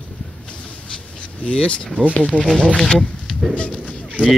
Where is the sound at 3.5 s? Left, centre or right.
Left.